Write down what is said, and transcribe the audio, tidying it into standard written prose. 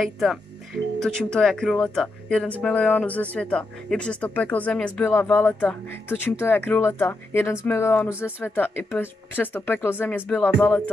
Hejtem. Točím to jak ruleta, jeden z milionů ze světa, i přesto peklo země zbyla valeta. Točím to jak ruleta, jeden z milionů ze světa, i přesto peklo země zbyla valeta.